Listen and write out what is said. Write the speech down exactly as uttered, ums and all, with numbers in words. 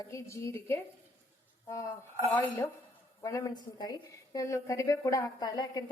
ಹಾಗೆ ಜೀರಿಗೆ, ಆಯಿಲು, ಒಣಮೆಣಸಿನ್ಕಾಯಿ. ನಾನು ಕರಿಬೇವು ಕೂಡ ಹಾಕ್ತಾ ಇಲ್ಲ, ಯಾಕೆಂತ.